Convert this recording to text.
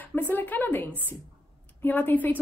Mas ela é canadense. E ela tem feito